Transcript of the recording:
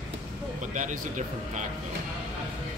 But that is a different pack though.